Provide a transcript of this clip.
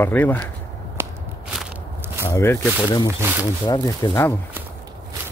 Arriba. A ver qué podemos encontrar de aquel lado.